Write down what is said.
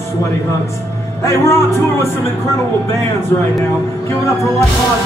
Sweaty hugs. Hey, we're on tour with some incredible bands right now. Give it up for Light.